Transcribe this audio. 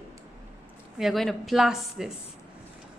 We are going to plus this.